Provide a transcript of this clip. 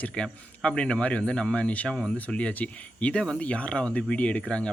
வச்சிருக்கேன் அப்படின்ற மாதிரி வந்து நம்ம நிஷாவும் வந்து சொல்லியாச்சு. இதை வந்து யாரா வந்து வீடியோ எடுக்கிறாங்க.